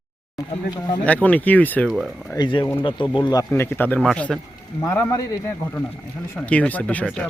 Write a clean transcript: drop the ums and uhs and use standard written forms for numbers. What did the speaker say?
এখনই কি হয়েছে? এই যে ওনারা তো বললো আপনি নাকি তাদের মারছেন। মারামারির এটা ঘটনা না, এখানে শোনেন কি হয়েছে বিষয়টা?